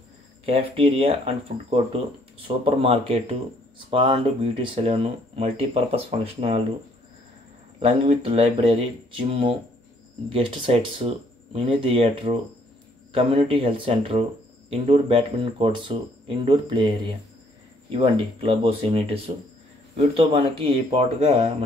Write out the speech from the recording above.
Cafeteria and food court, super market, spa and beauty salon, multipurpose function hall, along with library, gym, guest sites, mini theatre, community health centre, indoor badminton courts, indoor play area. ఇవండి club house amenities. వీటితో మనకి పాటుగా.